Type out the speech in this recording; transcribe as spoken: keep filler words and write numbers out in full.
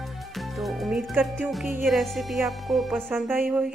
तो उम्मीद करती हूँ कि ये रेसिपी आपको पसंद आई होगी।